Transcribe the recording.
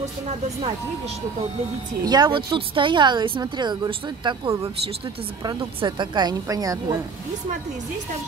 Просто надо знать, видишь, что-то вот для детей. Я вот тут стояла и смотрела, говорю, что это такое вообще, что это за продукция такая непонятная. Вот. И смотри, здесь также.